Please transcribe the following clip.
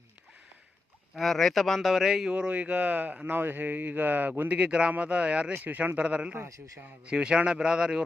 ರೈತ ಬಾಂಧವರೇ, ಇವರು ಈಗ ನಾವು ಈಗ ಗುಂದಿಗಿ ಗ್ರಾಮದ ಯಾರ್ರೀ, ಶಿವಶರಣ ಬಿರಾದಾರ್ ಅಲ್ರಿ? ಶಿವಶರಣ. ಶಿವಶರಣ ಬಿರಾದಾರ್ ಇವರು.